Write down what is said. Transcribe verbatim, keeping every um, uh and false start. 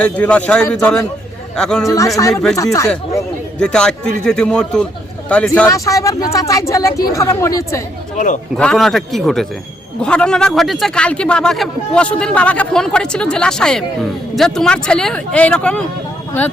জেলা সাহেবই ধরেন এখন জেলা সাহেবের বিচার নির্দেশ দিয়েছে যেতে আটত্রিশ যেতে মরতুল, তাহলে স্যার জেলা সাহেবের বিচার চাই, জেলে কিভাবে মরেছে। ঘটনাটা কি ঘটেছে? ঘটনাটা ঘটেছে কালকে বাবাকে, পরশুদিন বাবাকে ফোন করেছিল জেলা সাহেব যে তোমার ছেলের এইরকম।